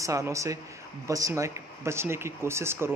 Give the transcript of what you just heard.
इंसानों से बचने की कोशिश करूँ।